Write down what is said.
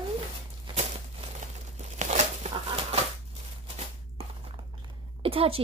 Itachi.